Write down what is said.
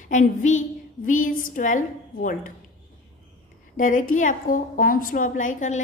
And V is 12 volt. Directly आपको Ohm's law apply कर।